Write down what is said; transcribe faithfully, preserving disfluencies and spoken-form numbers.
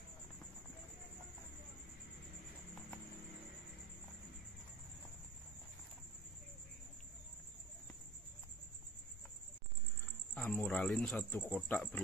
Amuralin satu kotak.